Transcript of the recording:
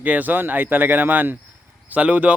Quezon ay talaga naman. Saludo.